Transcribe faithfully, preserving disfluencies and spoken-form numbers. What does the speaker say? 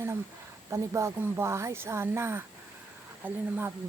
Ng panibagong bahay sana. Alin na.